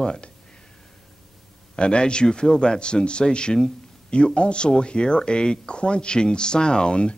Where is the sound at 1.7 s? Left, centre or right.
Left.